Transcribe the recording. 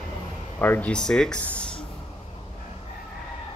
RG6.